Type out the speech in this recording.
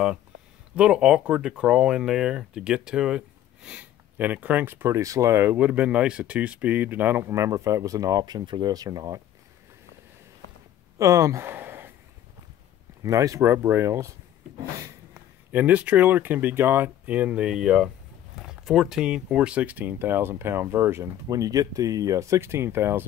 A little awkward to crawl in there to get to it, and it cranks pretty slow. It would have been nice a 2-speed, and I don't remember if that was an option for this or not. Nice rub rails. And this trailer can be got in the 14 or 16,000 pound version. When you get the 16,000